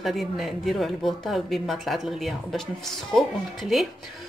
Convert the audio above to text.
غادي نديرو على البوطه بما طلعت الغليه باش نفسخو ونقليه.